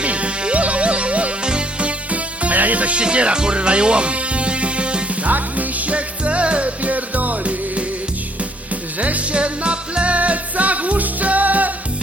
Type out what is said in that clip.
A ja nie to siekiera, kurwa, i łom. Tak mi się chce pierdolić, że się na plecach łuszczę.